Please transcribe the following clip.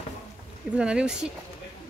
Et vous en avez aussi.